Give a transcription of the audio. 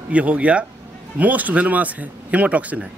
ये हो गया मोस्ट वेनमस है, हीमोटॉक्सिन है।